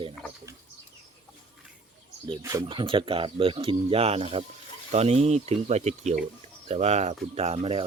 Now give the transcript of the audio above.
นะครับผม เดินชมบรรยากาศเบิร์กินหญ้านะครับ ตอนนี้ถึงไปจะเกี่ยว แต่ว่าคุณตาไม่ได้เอา